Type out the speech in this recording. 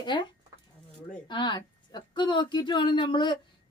ഒക്കെ നോക്കിയിട്ട് വേണം നമ്മള്.